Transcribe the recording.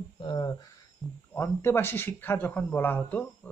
অন্তেবাসী শিক্ষা যখন বলা হতো।